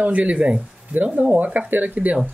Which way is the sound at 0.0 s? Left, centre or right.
Right.